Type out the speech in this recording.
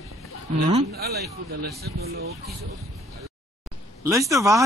Hulle doen allerlei goed, hulle sit hulle hokkies op. Luister, waar